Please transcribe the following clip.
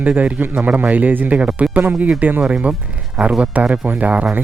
ഇതായിരിക്കും നമ്മുടെ മൈലേജിൻ്റെ കിടപ്പ്. ഇപ്പം നമുക്ക് കിട്ടിയെന്ന് പറയുമ്പം 66.6 ആണ്.